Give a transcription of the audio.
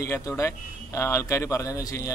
ൂടെ ആൾക്കാർ പറഞ്ഞതെന്ന് വെച്ച് കഴിഞ്ഞാൽ.